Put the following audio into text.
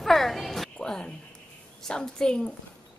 Kuan. Something.